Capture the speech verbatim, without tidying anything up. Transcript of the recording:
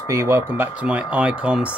Welcome back to my ICOM.